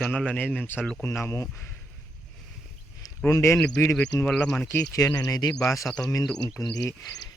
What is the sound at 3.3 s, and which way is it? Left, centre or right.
Speech, left.